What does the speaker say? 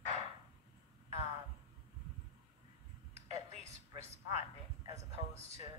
At least responding as opposed to